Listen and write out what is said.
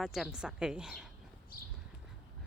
แจ่มใส